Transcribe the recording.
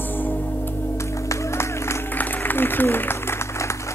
Thank you.